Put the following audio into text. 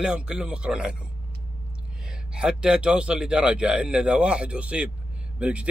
عليهم كلهم يوخرون عنهم، حتى توصل لدرجة ان إذا واحد أصيب بالجديد.